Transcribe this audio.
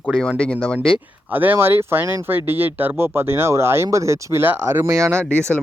கூடிய வண்டிங்க இந்த வண்டி. அதே மாதிரி 595 DI turbo பார்த்தீங்கன்னா ஒரு 50 ஹெச்பியில் அருமையான டீசல்.